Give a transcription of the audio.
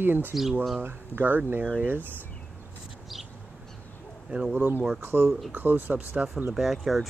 Into garden areas and a little more close-up stuff on the backyard.